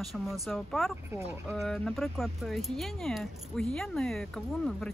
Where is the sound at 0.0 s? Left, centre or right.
Centre.